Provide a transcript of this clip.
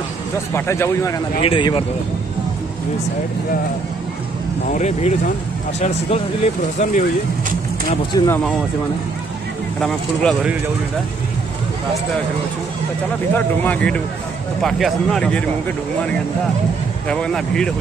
Just ବାଟେ ଯାଉଛୁ, କେନ୍ତା ଭିଡ଼ ଦେଖି ପାରୁଥିବ। ଏ ସାଇଡ୍ ପୁରା ମାଉରେ ଭିଡ଼ ଅଛନ୍। ଆର୍ ସିଆଡ଼େ ଶୀତଳ ଷଷ୍ଠୀ ଲାଗି ପ୍ରସେସନ୍ ବି ହଉଛେ। ଏନା ବସିଛନ୍ ନା ମାମୁଁ ମାଉସୀ ମାନେ। ଏଟା ଆମେ ଫୁଲ୍ ଫୁଲା ଧରିକି ଯାଉଛୁ, ଏଟା ରାସ୍ତା ଅଛୁ। ତ ଚାଲ ଭିତରେ ଢୁକମା, ଗେଟ୍ ତ ପାଖେ ଆସିଲୁ ନା, ଗେଟ୍ ମୁହଁକେ ଢୁକମା କେନ୍ତା ଦେଖବ କେନ୍ତା ଭିଡ଼।